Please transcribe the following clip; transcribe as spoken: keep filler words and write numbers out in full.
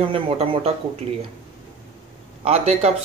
हमने मोटा मोटा कूट लिया। आधे कप।